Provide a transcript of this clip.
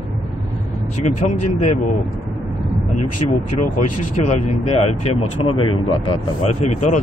지금 평지인데 뭐 한 65km 거의 70km 달리는데 RPM 뭐 1500 정도 왔다 갔다 하고 RPM이 떨어져.